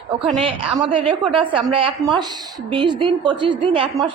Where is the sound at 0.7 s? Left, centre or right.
Centre.